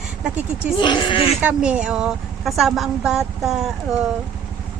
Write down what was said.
Nakikichismis din kami, oh. Kasama ang bata, oh.